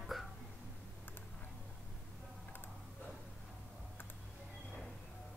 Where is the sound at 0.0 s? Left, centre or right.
Centre.